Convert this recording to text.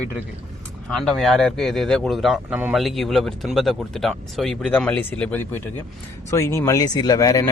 போயிட்டுருக்கு. ஆண்டவன் யார் யாருக்கு எது எதோ கொடுக்குறான். நம்ம மல்லிக்கு இவ்வளோ பெரிய துன்பத்தை கொடுத்துட்டான். ஸோ இப்படி தான் மல்லி சீரியல் பற்றி போயிட்டுருக்கு. ஸோ இனி மல்லி சீரியலில் வேறு என்ன